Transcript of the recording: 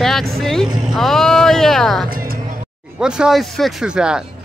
Back seat? Oh yeah. What size 6 is that?